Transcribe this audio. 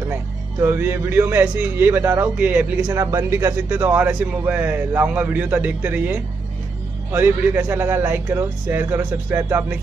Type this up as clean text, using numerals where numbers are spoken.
करना है। तो ये वीडियो में ऐसे यही बता रहा हूँ कि एप्लीकेशन आप बंद भी कर सकते हो। तो और ऐसे मोबाइल लाऊंगा वीडियो, तो देखते रहिए। और ये वीडियो कैसा लगा लाइक करो, शेयर करो, सब्सक्राइब तो आपने।